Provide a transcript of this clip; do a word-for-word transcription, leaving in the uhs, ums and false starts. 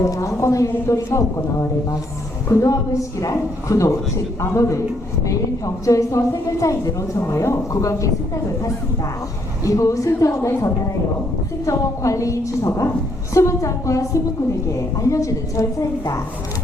ハンコのやり取りが行われます。 군호암호식이란 군호, 즉 암호를 매일 병조에서 세 글자 이내로 정하여 국왕께 승낙을 받습니다. 이후 승정원에 전달하여 승정원 관리인 주서가 수문장과 수문군에게 알려주는 절차입니다.